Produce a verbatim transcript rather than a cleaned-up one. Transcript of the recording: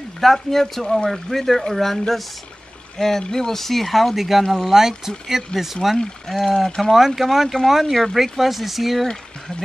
Daphnia to our breeder Orandas, and we will see how they gonna like to eat this one. Uh, come on, come on, come on. Your breakfast is here.